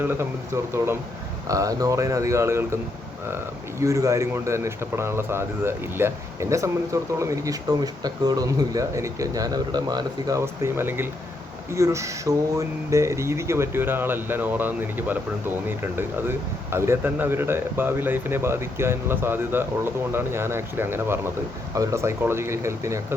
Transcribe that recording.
സംബന്ധിച്ചിടത്തോളം നോറേനെ അധികം ആളുകൾക്കും ഈ ഒരു കാര്യം കൊണ്ട് തന്നെ ഇഷ്ടപ്പെടാനുള്ള സാധ്യത ഇല്ല. എന്നെ സംബന്ധിച്ചിടത്തോളം എനിക്കിഷ്ടവും ഇഷ്ടക്കേടൊന്നുമില്ല. ഞാൻ അവരുടെ മാനസികാവസ്ഥയും അല്ലെങ്കിൽ ഈ ഒരു ഷോന്റെ രീതിക്ക് പറ്റിയ ഒരാളല്ല നോറ എന്ന് എനിക്ക് പലപ്പോഴും തോന്നിയിട്ടുണ്ട്. അത് അവരെ തന്നെ അവരുടെ ഭാവി ലൈഫിനെ ബാധിക്കാനുള്ള സാധ്യത ഉള്ളതുകൊണ്ടാണ് ഞാൻ ആക്ച്വലി അങ്ങനെ പറഞ്ഞത്. അവരുടെ സൈക്കോളജിക്കൽ ഹെൽത്തിനെയൊക്കെ.